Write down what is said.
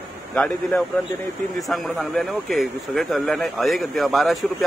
गाडी दिल्या उपरांत तेणी 3 दिसांक म्हणून सांगलें आनी ओके सगळें ठरलें आनी एक 1200 रुपया.